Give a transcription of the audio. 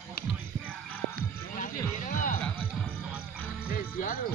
เสีย